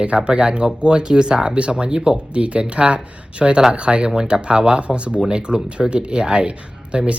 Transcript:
ครับประกาศงบงวด Q3 ปี 2026 ดีเกินคาด ช่วยตลาดคลายกังวลกับภาวะฟองสบู่ในกลุ่มธุรกิจ AI โดยมี